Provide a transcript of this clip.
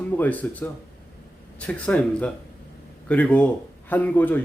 참모가 있었죠. 책사입니다. 그리고 한고조.